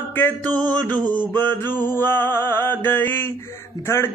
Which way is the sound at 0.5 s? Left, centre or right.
Centre.